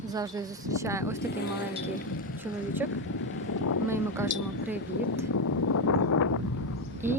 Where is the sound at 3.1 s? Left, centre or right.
Left.